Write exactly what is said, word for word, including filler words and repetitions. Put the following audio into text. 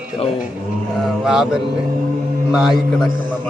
ഓ. വാതിലിൽ നായി കിടക്കുന്ന.